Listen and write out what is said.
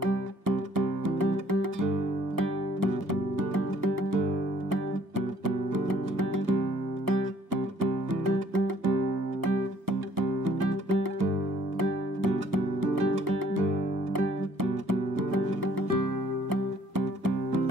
(no speech)